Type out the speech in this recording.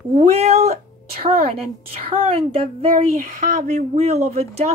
Will turn and turn the very heavy wheel of a